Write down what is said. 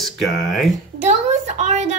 Guy. Those are the